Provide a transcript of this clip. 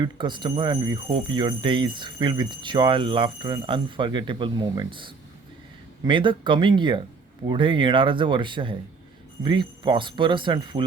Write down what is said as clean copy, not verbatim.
Customer, and we hope your day is filled with joy, laughter, and unforgettable moments. May the coming year, पुढे येणारं जे वर्ष आहे, be prosperous and full.